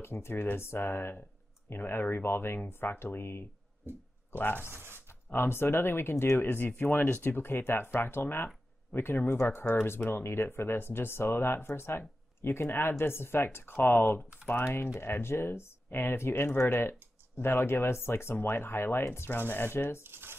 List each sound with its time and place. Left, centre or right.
0.0 s speech: left
3.9 s speech: right
4.3 s speech: left
4.6 s speech: right
5.0 s speech: left
20.0 s speech: right